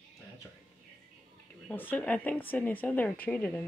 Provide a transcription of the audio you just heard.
That's all right. Well, I think Sydney said they were treated in.